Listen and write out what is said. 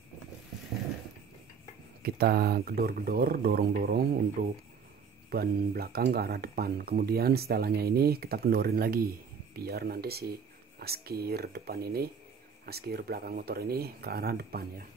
Kita gedor-gedor, dorong-dorong untuk ban belakang ke arah depan. Kemudian setelannya ini kita kendorin lagi biar nanti si askir depan ini, askir belakang motor ini ke arah depan ya.